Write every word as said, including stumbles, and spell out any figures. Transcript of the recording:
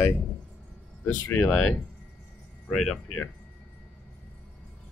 This relay right up here.